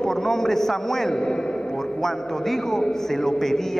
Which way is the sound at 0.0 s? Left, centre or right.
Centre.